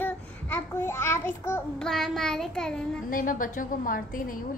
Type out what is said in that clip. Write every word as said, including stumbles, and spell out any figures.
आपको आप इसको मारे करें ना। नहीं, मैं बच्चों को मारती नहीं हूँ।